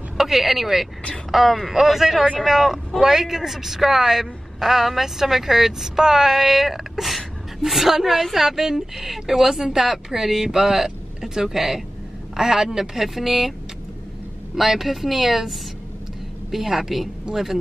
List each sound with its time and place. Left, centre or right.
0.2 s a woman's voice: centre
14.5 s a woman's voice: centre